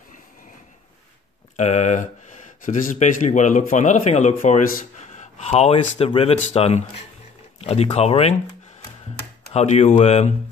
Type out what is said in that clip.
So this is basically what I look for. Another thing I look for is, how is the rivets done? Are they covering? How do you?